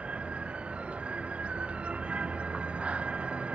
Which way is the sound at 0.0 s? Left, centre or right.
Right.